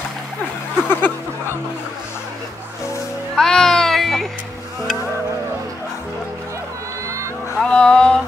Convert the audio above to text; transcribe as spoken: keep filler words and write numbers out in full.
Hai. Halo.